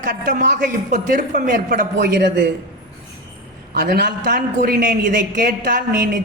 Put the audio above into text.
கட்டமாக இப்போ திருப்பம் ஏற்பட போகிறது. அதனால் தான் கூறினேன், இதை கேட்டால் நீ.